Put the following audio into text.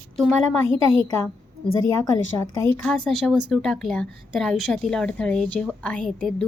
तुम्हाला माहीत आहे का, जर या कलशात काही खास अशा वस्तू टाकल्या तर आयुष्यातील अडथळे जे आहेत ते दूर.